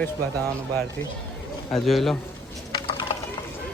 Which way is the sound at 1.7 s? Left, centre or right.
Centre.